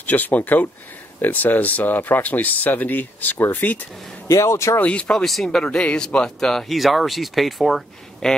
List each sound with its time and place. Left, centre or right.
0.0 s speech: left
4.3 s speech: left
4.7 s speech: left
5.2 s speech: centre